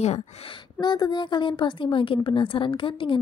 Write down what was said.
Nah, tentunya kalian pasti makin penasaran kan dengan